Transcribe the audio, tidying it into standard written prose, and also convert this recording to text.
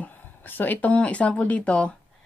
So, itong example dito,